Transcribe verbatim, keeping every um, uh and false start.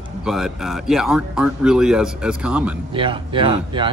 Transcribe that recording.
But uh, yeah, aren't aren't really as, as common. Yeah, yeah, yeah. Yeah.